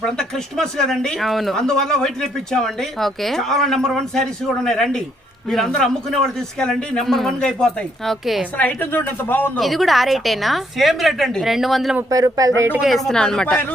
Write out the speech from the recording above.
ఇప్పుడంతా క్రిస్మస్ కదండి, అందువల్ల వైట్ తెప్పించామండి. చాలా నెంబర్ 1 శారీస్ కూడా ఉన్నాయి. రండి, మీరు అందరూ అమ్ముకునే వాళ్ళు తీసుకెళ్ళండి, నెంబర్ 1 గా అయిపోతాయి. అసలు ఐటమ్ చూడండి ఎంత బాగుందో. ఇది కూడా ఆ రేటేనా? సేమ్ రేట్ అండి. 230 రూపాయల రేటుకే ఇస్తున్నాను అనమాట.